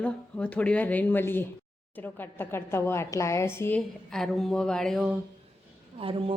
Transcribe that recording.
હવે થોડી વાર રહીને મળીએ. કચરો કાઢતા કાઢતા હવે આટલા આવ્યા છીએ. આ રૂમમાં વાળ્યો, આ રૂમમાં.